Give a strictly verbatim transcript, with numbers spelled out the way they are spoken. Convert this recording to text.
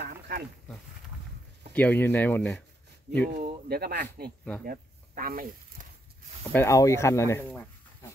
สามคัน เกี่ยวอยู่ไหนหมดเนี่ย อยู่เดี๋ยวก็มานี่ นะ เดี๋ยวตามมาอีก ไปเอาอีกคันแล้วเนี่ย คัหนึ่งมาครับ